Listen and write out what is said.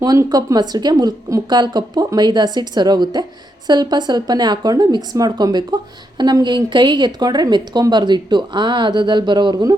1 cup ಮೊಸರಿಗೆ 3/4 ಕಪ್ಪು ಮೈದಾ ಹಿಟ್ಟು ಸರೋಗುತ್ತೆ. ಸ್ವಲ್ಪ ಸ್ವಲ್ಪನೇ ಹಾಕ್ಕೊಂಡು ಮಿಕ್ಸ್ ಮಾಡ್ಕೊಬೇಕು. ನಮಗೆ ಹಿಂಗೆ ಕೈಗೆ ಎತ್ಕೊಂಡ್ರೆ ಮೆತ್ಕೊಬಾರ್ದು ಹಿಟ್ಟು, ಆ ಹದದಲ್ಲಿ ಬರೋವರೆಗೂ.